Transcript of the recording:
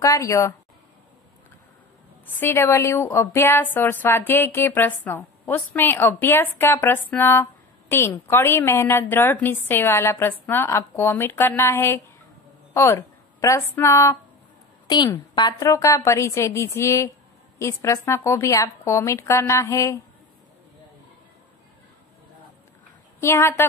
कार्य CW अभ्यास और स्वाध्याय के प्रश्न, उसमें अभ्यास का प्रश्न 3 कड़ी मेहनत दृढ़ निश्चय वाला प्रश्न आपको ओमिट करना है। और प्रश्न 3 पात्रों का परिचय दीजिए, इस प्रश्न को भी आपको ओमिट करना है। यहाँ तक।